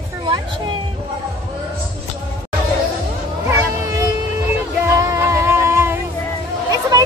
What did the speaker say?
For watching! Hey guys! It's my